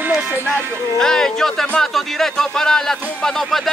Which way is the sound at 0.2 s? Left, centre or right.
Right.